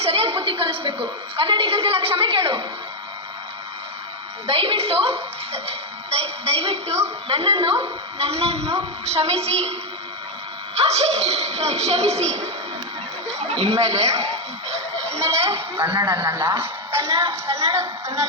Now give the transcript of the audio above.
ಸರಿಯಾಗಿ ಬುದ್ಧಿ ಕಲಿಸ್ಬೇಕು. ಕನ್ನಡಿಗರಿಗೆಲ್ಲ ಕ್ಷಮೆ ಕೇಳು. ದಯವಿಟ್ಟು. ದಯವಿಟ್ಟು. ನನ್ನನ್ನು. ನನ್ನನ್ನು. ಕ್ಷಮಿಸಿ. ಕ್ಷಮಿಸಿ. ಇನ್ಮೇಲೆ. ಇನ್ಮೇಲೆ. ಕನ್ನಡ ಅನ್ನಲ್ಲ. ಕನ್ನಡ.